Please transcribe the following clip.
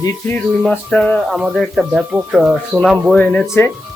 G3 রুই মাছটা আমাদের একটা ব্যাপক সুনাম বয়ে এনেছে।